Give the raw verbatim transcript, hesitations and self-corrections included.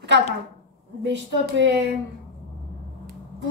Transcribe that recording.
Gata. Deci totul e.